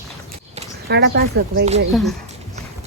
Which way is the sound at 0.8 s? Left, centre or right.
Right.